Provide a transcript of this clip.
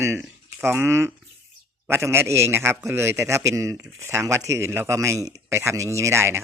ของ วัดของแอดเองนะครับ ก็เลยแต่ถ้าเป็นทางวัดที่อื่นเราก็ไม่ไปทำอย่างนี้ไม่ได้นะ